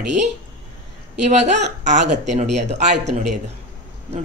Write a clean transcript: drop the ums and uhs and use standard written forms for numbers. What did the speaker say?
ಮಾಡಿ. ಇವಾಗ ಆಗತ್ತೆ ನೋಡಿ, ಅದು ಆಯಿತು ನೋಡಿ ಅದು. ನೋಡಿ.